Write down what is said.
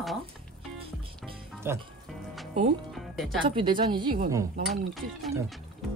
짠. 어? 네, 짠. 어차피 내 잔이지 이건. 응. 나만 먹지? 짠.